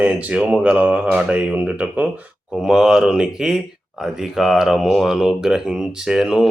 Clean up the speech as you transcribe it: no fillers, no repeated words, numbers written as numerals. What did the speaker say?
జీవము గలవాడై ఉండుటకు కుమారునికి అధికారము అనుగ్రహించెను.